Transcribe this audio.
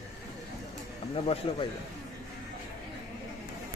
আপনার বসলেও পাইবেন।